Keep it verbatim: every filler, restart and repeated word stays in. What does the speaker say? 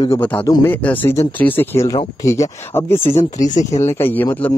को बता दूं, मैं सीजन थ्री से खेल रहा हूं, ठीक है। अब ये सीजन थ्री से खेलने का ये मतलब।